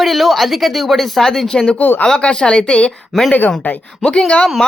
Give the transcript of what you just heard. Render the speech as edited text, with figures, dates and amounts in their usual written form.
అధిక దిగుబడి సాధించేందుకు అవకాశాలైతే మెండుగా ఉంటాయి. ముఖ్యంగా.